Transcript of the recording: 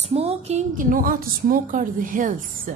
Smoking نقط smokers health.